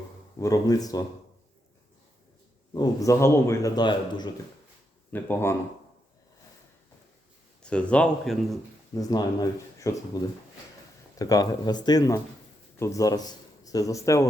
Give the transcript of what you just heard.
Виробництва. Ну, загалом виглядає дуже так непогано. Це зал, я не знаю навіть, що це буде. Така гостинна. Тут зараз все застелено.